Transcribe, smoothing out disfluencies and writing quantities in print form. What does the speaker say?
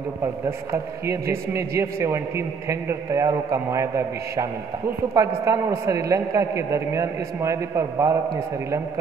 पर दस्तखत किए, जिसमें JF-17 thunder तैयारों का मुआहदा भी शामिल था। दोस्तों, पाकिस्तान और श्रीलंका के दरमियान इस मुआहदे पर भारत ने श्रीलंका।